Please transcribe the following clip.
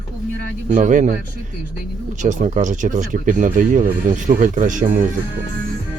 Новини, чесно кажучи, трошки піднадоїли, будемо слухати краще музику.